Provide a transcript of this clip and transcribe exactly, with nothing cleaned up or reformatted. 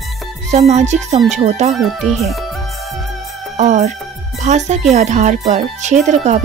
सामाजिक समझौता होती है और भाषा के आधार पर क्षेत्र का।